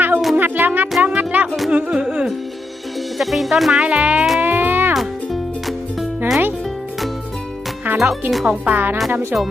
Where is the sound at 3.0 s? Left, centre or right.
Centre.